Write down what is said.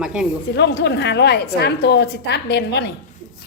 มักแห้งอยู่ สิลงทุน500สามตัวสิตัดเด่นบ่นี่